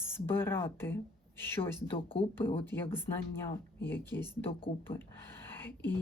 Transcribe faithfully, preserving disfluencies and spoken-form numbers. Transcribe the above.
Збирати щось докупи, от як знання якісь докупи. І